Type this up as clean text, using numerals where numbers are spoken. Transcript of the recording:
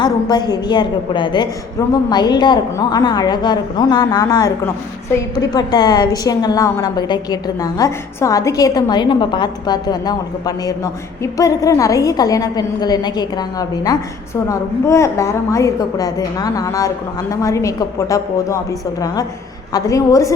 ரொம்ப ஹெவியாக இருக்கக்கூடாது, ரொம்ப மைல்டாக இருக்கணும், ஆனால் அழகாக இருக்கணும், நான் நானாக இருக்கணும். ஸோ இப்படிப்பட்ட விஷயங்கள்லாம் அவங்க நம்மக்கிட்ட கேட்டிருந்தாங்க. ஸோ அதுக்கேற்ற மாதிரி நம்ம பார்த்து பார்த்து வந்து அவங்களுக்கு பண்ணியிருந்தோம். இப்போ இருக்கிற நிறைய கல்யாண பெண்கள் என்ன கேட்குறாங்க அப்படின்னா, ஸோ நான் ரொம்ப வேறு மாதிரி இருக்கக்கூடாது, நான் நானாக இருக்கணும், அந்த மாதிரி மேக்கப் போட்டால் போதும் அப்படின்னு சொல்கிறாங்க. அதுலேயும் ஒரு சில.